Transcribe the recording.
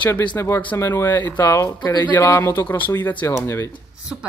Acerbis, nebo jak se jmenuje, Ital, který dělá motokrosové věci hlavně, viď? Super.